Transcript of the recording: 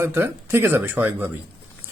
থেকে যাবে স্বাভাবিকভাবেই।